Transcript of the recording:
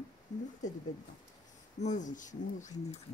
Mais oui, t'as de belles dents. Mais oui, mais oui, mais oui.